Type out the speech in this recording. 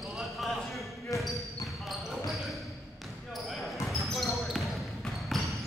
That's you. Good.